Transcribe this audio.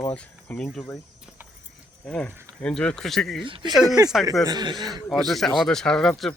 আমার মিন্টু ভাই, হ্যাঁ, মিন্টু ভাই খুশি কি সাকসেস। আমাদের সারা রাত্রে।